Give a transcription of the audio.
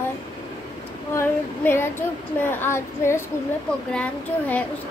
और मेरा जो आज मेरे स्कूल में प्रोग्राम जो है उस।